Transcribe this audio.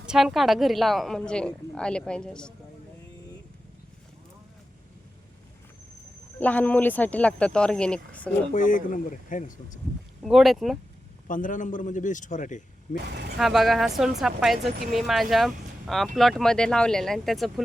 छान काढा, घरी लावा म्हणजे आले पाहिजे. लहान मुलीसाठी लागतात ऑर्गेनिक सगळं. एक नंबर आहे ना सोनचा. गोड आहेत ना? 15 नंबर म्हणजे बेस्ट व्हरायटी. हा बघा, हा सोनचाफा आहे जो की मी माझ्या प्लॉटमध्ये लावलेला आहे आणि त्याचं फुल.